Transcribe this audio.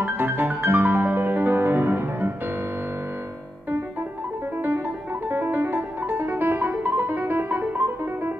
(no speech)